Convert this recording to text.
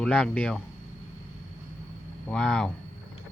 รากเดียว ว้าว